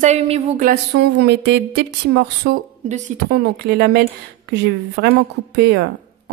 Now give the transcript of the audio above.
Vous avez mis vos glaçons, vous mettez des petits morceaux de citron, donc les lamelles que j'ai vraiment coupées.